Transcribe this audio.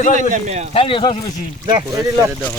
হ্যাঁ, 600 বেশি।